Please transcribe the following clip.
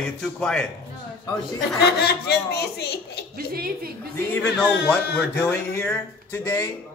You're too quiet. Oh, she's She's busy. Busy eating, busy. Do you even know what we're doing here today?